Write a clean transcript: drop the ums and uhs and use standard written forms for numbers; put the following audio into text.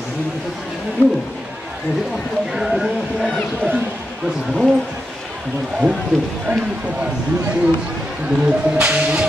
Dat is van Holland. En dan 181 in de.